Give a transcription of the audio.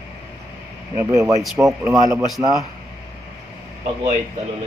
Grabe, white smoke, lumalabas na. Pag white, ano na.